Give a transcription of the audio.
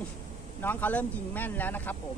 น้องเขาเริ่มยิงแม่นแล้วนะครับผม